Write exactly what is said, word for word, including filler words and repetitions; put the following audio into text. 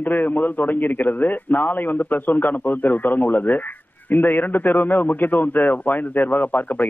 இன்று முதல் தொடங்கி இருக்கிறது. நாளை வந்து பிளஸ் ஒன்கான பொதுத் தேர்வு தொடங்க உள்ளது. இந்த இரண்டு தேர்வுமே ஒரு முக்கியத்துவம் வாய்ந்த தேர்வாக பார்க்கப்படுகிறது.